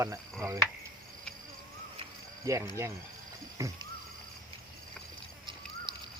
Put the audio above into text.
นะบอกเลย แย่งแย่ง